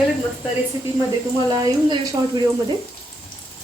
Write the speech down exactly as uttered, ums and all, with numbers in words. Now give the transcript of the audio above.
मस्त रेसिपीमध्ये तुम्हाला येऊन जाईल शॉर्ट व्हिडिओमध्ये.